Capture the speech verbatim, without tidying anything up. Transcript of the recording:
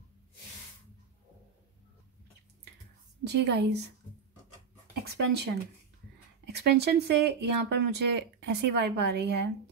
जी guys, expansion, expansion से यहाँ पर मुझे ऐसी वाइब आ रही है।